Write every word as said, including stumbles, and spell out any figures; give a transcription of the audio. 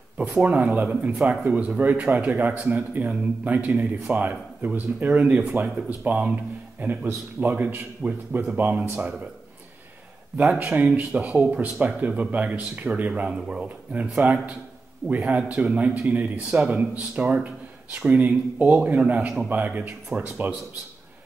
Before nine eleven, in fact, there was a very tragic accident in nineteen eighty-five. There was an Air India flight that was bombed, and it was luggage with, with a bomb inside of it. That changed the whole perspective of baggage security around the world. And in fact, we had to, in nineteen eighty-seven, start screening all international baggage for explosives.